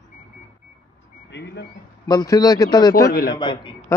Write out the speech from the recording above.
मतलब three wheeler कितना लेते हैं?